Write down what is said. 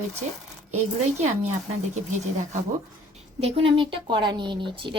হয়েছে। এইগুলোই কি আমি আপনাদেরকে ভেজে দেখাবো। দেখুন, আমি একটা কড়া নিয়ে নিয়েছি।